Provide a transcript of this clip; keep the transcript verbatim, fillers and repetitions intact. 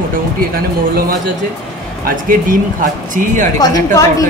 মোটামুটি এখানে মোরলা মাছ আছে, আজকে ডিম খাচ্ছি, আর এখানে একটা।